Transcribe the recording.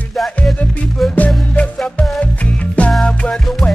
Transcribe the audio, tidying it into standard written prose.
I hear the people them just a ball forward.